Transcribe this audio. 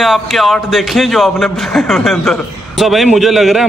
आपके आर्ट देखे जो आपने बनाए हुए अंदर। तो भाई मुझे लग रहा है।